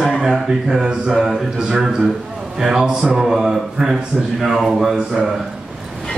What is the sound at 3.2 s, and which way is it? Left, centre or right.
A man's voice, centre.